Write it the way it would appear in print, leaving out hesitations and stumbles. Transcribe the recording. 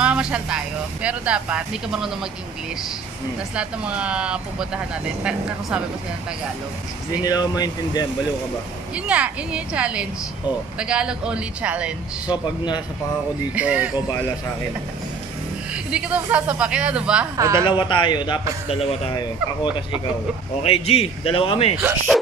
Mamamasyal tayo. Pero dapat, hindi ka marunong mag-English. Tapos lahat ng mga pupuntahan natin, kakausapin mo sila ng Tagalog. Hindi nila ako maintindihan, baliw ka ba? Yun nga yung challenge. Oh. Tagalog only challenge. So pag nasapak ako dito, ikaw bahala sa akin. Hindi ka na masasapakin, ano ba? O dalawa tayo, dapat dalawa tayo. Ako tas ikaw. Okay, G, dalawa kami.